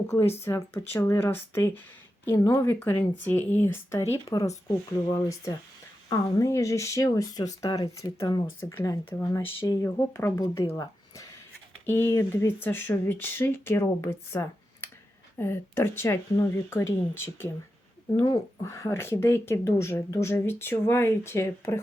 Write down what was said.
Розкуклися, почали рости і нові корінці, і старі порозкуклювалися. А у неї ж ще ось старий цвітоносик, гляньте, вона ще й його пробудила. І дивіться, що від шийки робиться. Торчать нові корінчики. Ну, орхідейки дуже-дуже відчувають.